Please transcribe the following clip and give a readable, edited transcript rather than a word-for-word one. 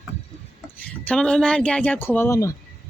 Tamam Ömer, gel gel, kovalama.